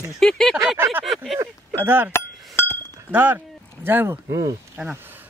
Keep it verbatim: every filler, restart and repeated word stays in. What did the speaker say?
ধর ধর যাইবো। হুম। না।